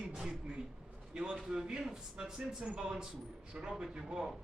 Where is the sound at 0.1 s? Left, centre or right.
Centre.